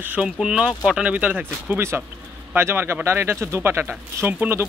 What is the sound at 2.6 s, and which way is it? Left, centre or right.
Speech, right.